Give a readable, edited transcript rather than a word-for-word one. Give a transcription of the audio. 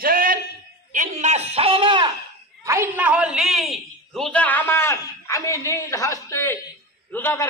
ইন্না সাওমা ফাইন্নাহু লি, রোজা আমার, আমি নিজ হস্তে রোজাদার।